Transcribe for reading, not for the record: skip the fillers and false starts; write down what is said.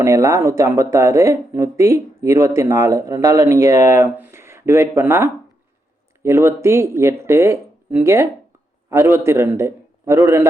பண்ணிடலாம். 156, 124. ரெண்டால் நீங்கள் டிவைட் பண்ணால் 78, இங்கே 62. மறுபடியும் ரெண்டு.